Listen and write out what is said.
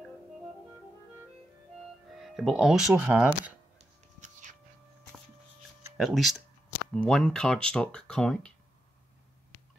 It will also have at least one cardstock comic.